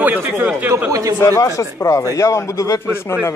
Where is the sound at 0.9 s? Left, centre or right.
Right.